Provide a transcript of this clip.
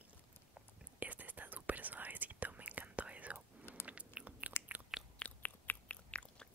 Este está súper suavecito, me encantó eso.